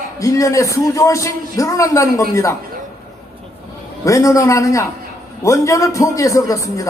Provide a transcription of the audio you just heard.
1년에 수조 원씩 늘어난다는 겁니다. 왜 늘어나느냐? 원전을 포기해서 그렇습니다.